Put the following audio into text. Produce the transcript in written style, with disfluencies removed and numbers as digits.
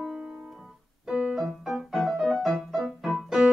(no speech)